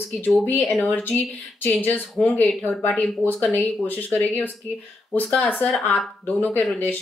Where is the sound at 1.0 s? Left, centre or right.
Left.